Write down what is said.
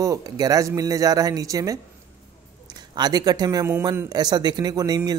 Garage मिलने जा रहा है नीचे में। आधे कट्ठे में अमूमन ऐसा देखने को नहीं मिलता।